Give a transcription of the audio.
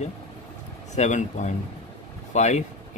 7.5।